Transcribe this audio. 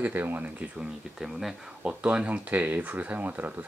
대응하는 기종이기 때문에 어떠한 형태의 AF를 사용하더라도.